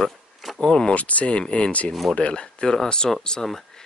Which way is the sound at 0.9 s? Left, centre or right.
Left.